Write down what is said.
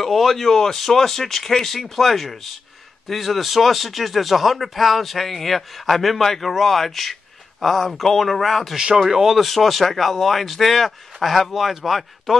All your sausage casing pleasures. These are the sausages. There's 100 pounds hanging here. I'm in my garage. I'm going around to show you all the sausage. I got lines there. I have lines behind. Those